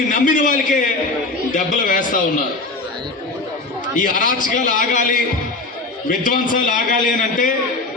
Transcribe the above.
నమ్మిన వాళ్ళకే దెబ్బలు వేస్తా ఉన్నారు. ఈ అరాచకాలు ఆగాలి, విధ్వంసాలు ఆగాలి అని అంటే.